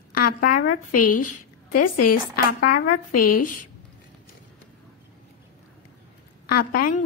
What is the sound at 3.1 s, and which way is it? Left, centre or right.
Speech, left.